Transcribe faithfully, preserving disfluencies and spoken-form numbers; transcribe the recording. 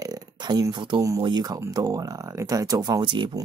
睇五福都唔可以要求咁多噶啦，你都係做翻好自己本。